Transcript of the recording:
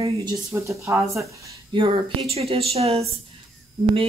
You just would deposit your Petri dishes.